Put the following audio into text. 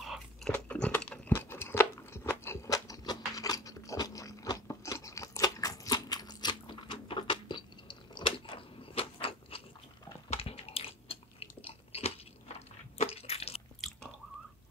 (no speech)